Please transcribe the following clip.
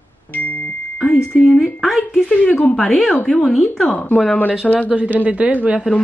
Ay, este viene... ¡Ay, que este viene con pareo! ¡Qué bonito! Bueno, amores, son las 2:33. Voy a hacer un